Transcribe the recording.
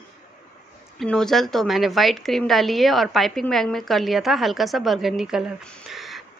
Nozzle, तो मैंने white cream डाली है और पाइपिंग बैग में कर लिया था हल्का सा बरगंडी कलर।